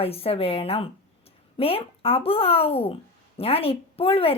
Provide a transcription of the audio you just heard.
പൈസ വേണം. മേം അബ് ആവൂ, ഞാൻ ഇപ്പോൾ വരാം.